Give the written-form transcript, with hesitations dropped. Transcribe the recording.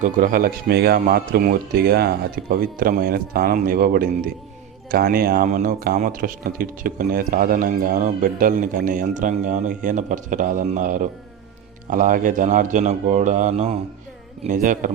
గృహలక్ష్మిగా, మాతృమూర్తిగా అతి పవిత్రమైన స్థానం ఇవ్వబడింది. కానీ ఆమెను కామతృష్ణ తీర్చుకునే సాధనంగాను, బిడ్డల్ని కనే యంత్రంగాను హీనపరచరాదన్నారు. అలాగే ధనార్జన కూడాను నిజ.